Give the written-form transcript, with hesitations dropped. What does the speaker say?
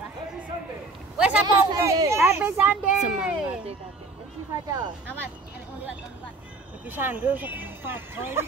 Wes apa? Happy Sunday. Semangat. Awas, enek wong liwat liwat. Iki Sunday seberapa.